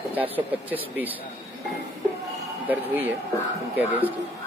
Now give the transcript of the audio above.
425-20 दर्ज हुई है इनके अगेंस्ट।